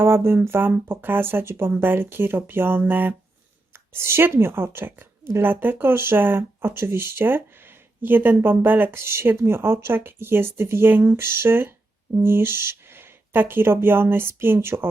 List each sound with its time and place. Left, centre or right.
0.0 s speech: right